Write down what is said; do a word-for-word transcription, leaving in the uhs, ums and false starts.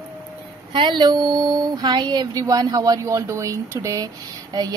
Hello, hi everyone, how are you all doing today? Uh,